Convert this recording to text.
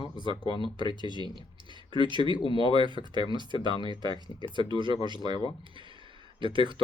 Закону притяжіння. Ключові умови ефективності даної техніки. Це дуже важливо для тих, хто